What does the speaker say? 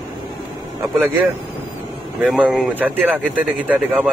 Apa lagi ya? Memang cantik lah kereta dia. Kita ada gambar.